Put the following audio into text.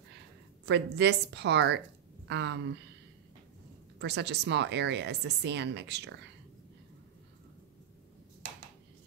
For this part, for such a small area as the sand mixture.